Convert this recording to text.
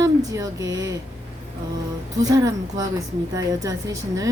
지역에 두 사람 구하고 있습니다. 여자 셋인을.